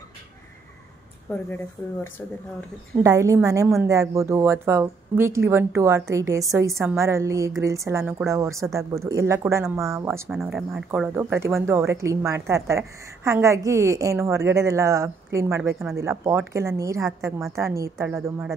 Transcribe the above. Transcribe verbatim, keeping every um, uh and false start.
ಹೊರಗಡೆ ಫುಲ್ ಒರೆಸೋದೆಲ್ಲ ಅವ್ರದ್ದು. ಡೈಲಿ ಮನೆ ಮುಂದೆ ಆಗ್ಬೋದು ಅಥವಾ weekly one two or three days ಈ ಸಮ್ಮರಲ್ಲಿ ಗ್ರಿಲ್ಸ್ ಎಲ್ಲನೂ ಕೂಡ ಒರೆಸೋದಾಗ್ಬೋದು, ಎಲ್ಲ ಕೂಡ ನಮ್ಮ ವಾಚ್ಮ್ಯಾನ್ ಅವರೇ ಮಾಡ್ಕೊಳ್ಳೋದು. ಪ್ರತಿಯೊಂದು ಅವರೇ ಕ್ಲೀನ್ ಮಾಡ್ತಾ ಇರ್ತಾರೆ. ಹಾಗಾಗಿ ಏನು ಹೊರಗಡೆದೆಲ್ಲ ಕ್ಲೀನ್ ಮಾಡಬೇಕನ್ನೋದಿಲ್ಲ. ಪಾಟ್ಗೆಲ್ಲ ನೀರು ಹಾಕಿದಾಗ ಮಾತ್ರ ನೀರು ತಳ್ಳೋದು ಮಾಡೋದು.